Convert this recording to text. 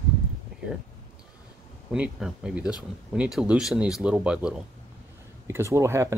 Right here. We need, or maybe this one. We need to loosen these little by little, because what will happen